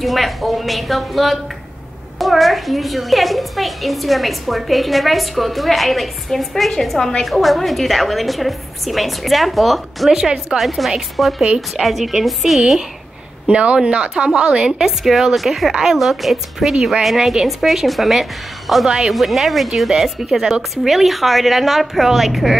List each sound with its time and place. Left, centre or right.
0.0 s a woman's voice: centre
10.1 s a woman's voice: centre
10.6 s a woman's voice: centre
13.5 s a woman's voice: right
14.8 s a woman's voice: centre